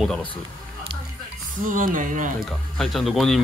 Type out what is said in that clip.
モタロス。酢はないな。ないか。はい、ちゃんと5人。